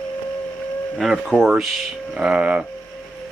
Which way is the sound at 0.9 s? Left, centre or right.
Centre.